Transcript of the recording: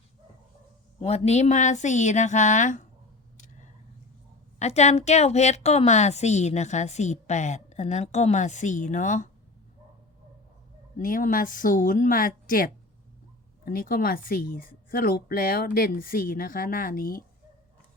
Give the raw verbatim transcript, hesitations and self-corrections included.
งวดนี้มาสี่นะคะ อาจารย์แก้วเพชรก็มาสี่นะคะสี่แปดอันนั้นก็มาสี่เนาะ นี้มาศูนย์มาเจ็ด อันนี้ก็มาสี่สรุปแล้วเด่นสี่นะคะหน้านี้